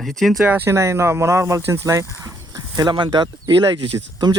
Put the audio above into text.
ही चिंच अशी नाही, नॉर्मल चिंच नाही, ह्याला म्हणतात इलायची चिंच. तुमच्या.